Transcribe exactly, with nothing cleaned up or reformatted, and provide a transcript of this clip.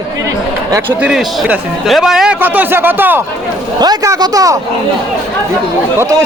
একশো তিরিশ। এ ভাই, এ কত হয়েছে? কত? এই কা কত কত?